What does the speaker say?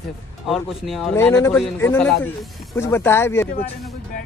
और कुछ नहीं। और नहीं, इन्होंने कुछ बताया भी है कुछ।